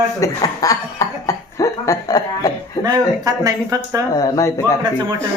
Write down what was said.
नाही हो, मी खात नाही मी फक्त नाही तर खात. बोकडाचं मटण.